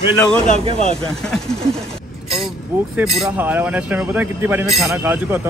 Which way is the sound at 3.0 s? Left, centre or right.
Centre.